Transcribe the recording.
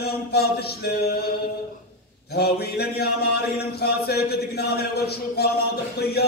ܘܡܩܕܫ ܠܗ. ܕܗܘܝ ܠܢ ܝܐ ܡܪܝ ܠܡܚܣܝܬܐ ܕܓܢܗ̈ܐ ܘܠܫܘܒܩܢܐ ܕܚܛܝܬ̈ܐ،